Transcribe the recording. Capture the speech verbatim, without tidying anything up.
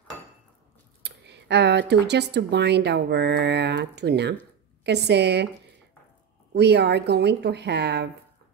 Uh, to just to bind our uh, tuna. Kasi we are going to have.